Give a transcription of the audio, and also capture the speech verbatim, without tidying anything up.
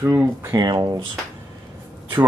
Two panels, two.